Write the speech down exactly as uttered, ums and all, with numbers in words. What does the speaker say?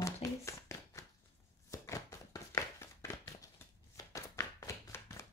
Please.